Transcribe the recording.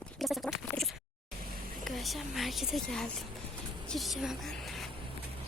Arkadaşlar, merkeze geldim. Gireceğim hemen.